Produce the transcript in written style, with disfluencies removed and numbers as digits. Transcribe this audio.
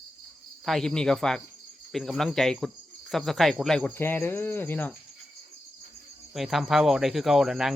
ท้ายคลิปนี้ก็ฝากเป็นกำลังใจกด Subscribe กดไลค์กดแชร์เด้อพี่น้อง ไปทำพาเว้าได้คือเก่าแล้วนาง